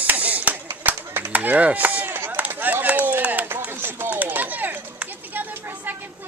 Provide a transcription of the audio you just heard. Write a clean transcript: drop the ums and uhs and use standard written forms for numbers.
Yes. Bravo, bravissimo. Get together for a second, please.